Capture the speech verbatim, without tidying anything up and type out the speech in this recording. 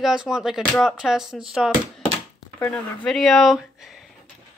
You guys want like a drop test and stuff for another video.